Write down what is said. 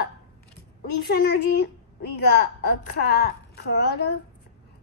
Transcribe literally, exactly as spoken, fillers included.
Leaf Energy. We got a Carota.